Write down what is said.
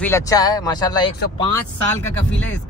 कफील अच्छा है माशाल्लाह, 105 साल का कफील है।